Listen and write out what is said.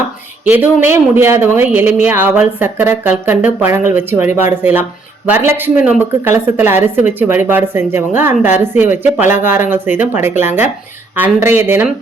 எதுவுமே முடியாதவங்க எளிமையா அவல், சர்க்கரை, கல்கண்டு, பழங்கள் வச்சு வழிபாடு செய்யலாம். வரலட்சுமி நோம்புக்கு கலசத்துல அரிசி வச்சு வழிபாடு செஞ்சவங்க அந்த அரிசியை வச்சு பலகாரங்கள் செய்தும் படைக்கலாங்க. அன்றைய தினம்.